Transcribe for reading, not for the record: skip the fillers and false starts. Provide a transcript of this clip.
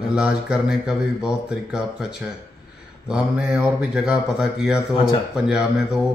इलाज करने का भी बहुत तरीका आपका अच्छा है। तो हमने और भी जगह पता किया तो पंजाब में तो वो।